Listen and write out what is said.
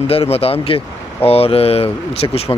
अंदर मताम के और इनसे कुछ।